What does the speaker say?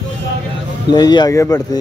नहीं जी, आगे बढ़ते।